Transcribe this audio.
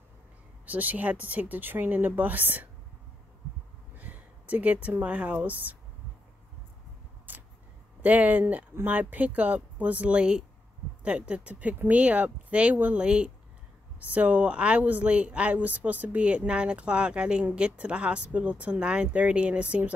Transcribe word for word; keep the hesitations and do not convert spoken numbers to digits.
So she had to take the train and the bus to get to my house. Then my pickup was late. That, that to pick me up, they were late. So I was late. I was supposed to be at nine o'clock. I didn't get to the hospital till nine thirty, and it seems